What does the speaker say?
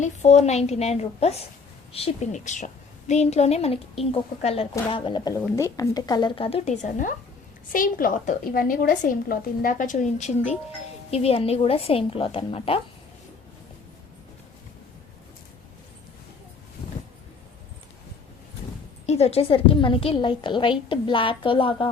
499 rupees, shipping extra. దీంట్లోనే మనకి ఇంకొక కలర్ కూడా అవైలబుల్ ఉంది. అంటే కలర్ కాదు, design. Same cloth, ఇవన్నీ కూడా సేమ్ క్లాత్. ఇందాక చూపించింది ఇవి అన్నీ కూడా సేమ్ క్లాత్ అనమాట. ఇది వచ్చేసరికి మనకి like light black లాగా.